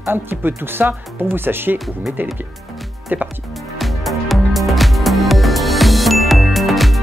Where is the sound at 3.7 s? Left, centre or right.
Centre.